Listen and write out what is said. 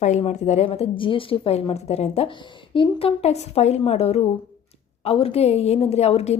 File ಮಾಡ್ತಿದ್ದಾರೆ ಮತ್ತು GST file ಮಾಡ್ತಿದ್ದಾರೆ ಅಂತ. Income tax file ಮಾಡೋರು ಅವ್ರಿಗೆ ಏನಂದರೆ ಅವ್ರಿಗೆ.